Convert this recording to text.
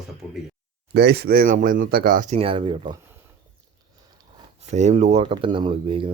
Support ചെയ്യുക. Guys, ഇതേ നമ്മൾ ഇന്നത്തെ കാസ്റ്റിംഗ് ആരംഭിക്കും കേട്ടോ. സെയിം ലൂറൊക്കെ തന്നെ നമ്മൾ ഉപയോഗിക്കുന്നത്.